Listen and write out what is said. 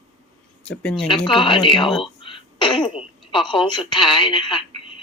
จะเป็นอย่าง แล้วก็ นี้ทุกงวด เดี๋ยว ทุกงวด พอโค้งสุดท้ายนะคะ